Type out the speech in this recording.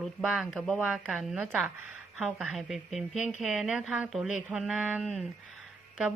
หลุดบ้างก็บ่ว่ากันเนาะจ้ะเฮาก็ให้ไปเป็นเพียงแค่แนวทางตัวเลขเท่านั้น ก็